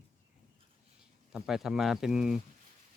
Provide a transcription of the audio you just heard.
ทำไปทำมาเป็น